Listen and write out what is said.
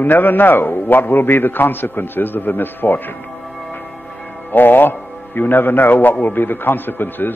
You never know what will be the consequences of a misfortune, or you never know what will be the consequences